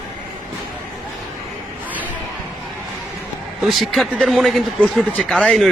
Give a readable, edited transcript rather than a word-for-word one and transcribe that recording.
তবে শিক্ষার্থীদের মনে কিন্তু প্রশ্ন উঠেছে, কারাই।